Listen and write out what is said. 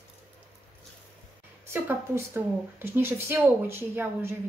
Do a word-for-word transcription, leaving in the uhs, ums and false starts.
Всю капусту, точніше всі овочі я вже